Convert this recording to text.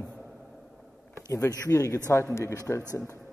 In welch schwierige Zeiten wir gestellt sind.